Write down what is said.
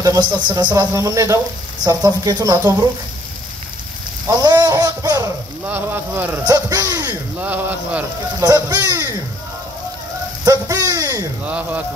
ወደ መስጠት ስነ ስርዓት ነው የምንሄደው። ሰርተፍኬቱን አቶ ብሩክ። አላሁ አክበር! አላሁ አክበር! ተክቢር! አላሁ አክበር! ተክቢር! ተክቢር! አላሁ አክበር።